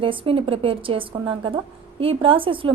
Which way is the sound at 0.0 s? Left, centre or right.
Right.